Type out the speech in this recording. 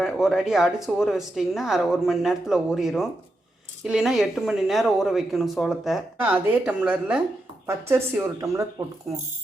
ஒரு அடி அடித்து ஊற வச்சிட்டிங்கன்னா ஒரு மணி நேரத்தில் ஊறிடும். இல்லைன்னா 8 மணி நேரம் ஊற வைக்கணும் சோளத்தை. அதே டம்ளரில் பச்சரிசி ஒரு டம்ளர் போட்டுக்குவோம்.